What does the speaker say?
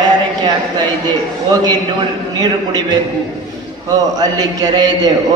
ಬಾಯಾರಿಕೆ ಆಗ್ತಾ ಇದೆ, ಹೋಗಿ ನೀರು ಕುಡಿಬೇಕು. ಓ, ಅಲ್ಲಿ ಕೆರೆ ಇದೆ.